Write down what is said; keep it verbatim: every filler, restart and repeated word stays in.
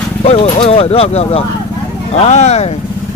Ôi ôi ôi ôi, được được được. Đấy.